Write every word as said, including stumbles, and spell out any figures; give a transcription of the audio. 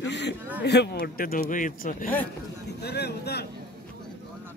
मोठे दोघं.